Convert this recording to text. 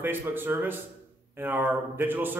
Facebook service and our digital service.